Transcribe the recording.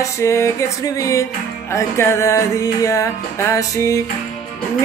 Sé que escribir a cada día así.